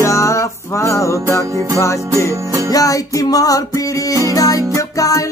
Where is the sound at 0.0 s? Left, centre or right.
Left.